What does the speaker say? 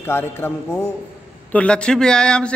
कार्यक्रम को तो लक्ष्य व्यायाम से।